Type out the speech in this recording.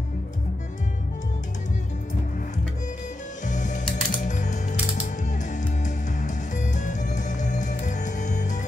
(no speech)